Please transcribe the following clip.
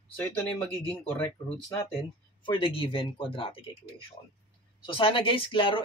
So ito na yung magiging correct roots natin for the given quadratic equation. So sana guys, klaro.